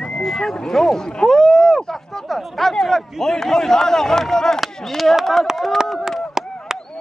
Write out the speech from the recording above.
Юу? Тогтоод гавч. Хоёр хоёр хоёр.